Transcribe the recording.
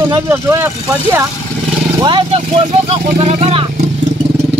Unavyozoea kufagia, waweze kuondoka kwa barabara.